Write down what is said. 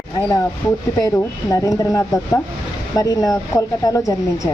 ఆయన పూర్తి పేరు నరేంద్రనాథ్ దత్తా. మరి ఈయన కోల్కతాలో జన్మించారు.